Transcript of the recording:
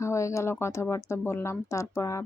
হয়ে গেল, কথাবার্তা বললাম, তারপর।